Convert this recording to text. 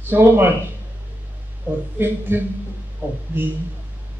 So much for thinking of me.